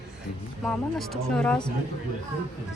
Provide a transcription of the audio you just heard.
Мама наступного разу.